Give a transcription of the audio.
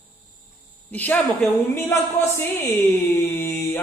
Diciamo che un Milan così.